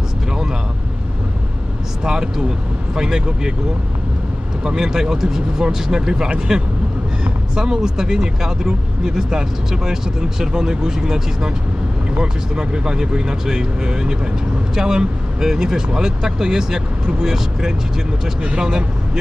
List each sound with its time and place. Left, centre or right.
2.0 s speech: centre
4.6 s speech: centre